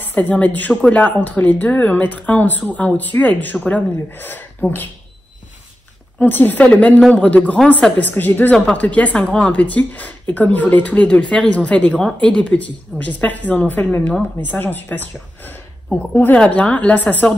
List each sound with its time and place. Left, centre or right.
0.0 s speech: left
6.1 s a woman's voice: left